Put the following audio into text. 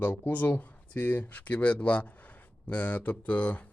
В кузов ці шківи два. Тобто.